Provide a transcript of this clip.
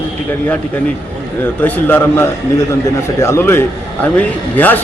ठिकाणी या ठिकाणी तहसीलदारांना निवेदन देण्यासाठी आलेलो आहे. आम्ही ह्या.